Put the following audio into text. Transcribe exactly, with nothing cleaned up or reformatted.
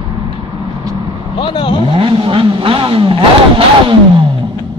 Hana, hana.